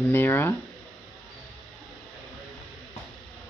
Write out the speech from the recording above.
Mirror.